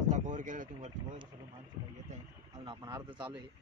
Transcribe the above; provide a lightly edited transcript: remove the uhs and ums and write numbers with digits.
रस्ता कवर केलेला, तुम्ही वरती बघा, सगळं माणसं काही येत आहे. अजून आपण अर्ध चालू आहे.